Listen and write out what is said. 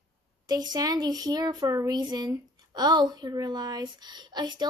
They send you here for a reason. Oh, he realized. I still